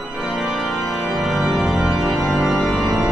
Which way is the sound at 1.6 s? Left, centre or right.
Centre.